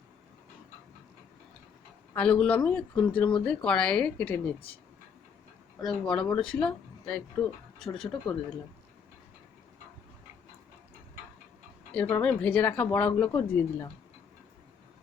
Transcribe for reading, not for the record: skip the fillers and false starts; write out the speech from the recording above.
আলুগুলো আমি খুন্তির মধ্যে কড়াইয়ে কেটে নিচ্ছি। অনেক বড় বড় ছিল, তাই একটু ছোট ছোট করে দিলাম। এরপর আমি ভেজে রাখা বড়াগুলোকেও দিয়ে দিলাম।